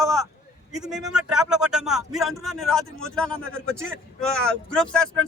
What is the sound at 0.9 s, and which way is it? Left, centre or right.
Speech, centre.